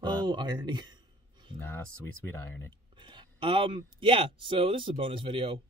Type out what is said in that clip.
Oh, irony. Nah, sweet, sweet irony. Yeah, so this is a bonus video.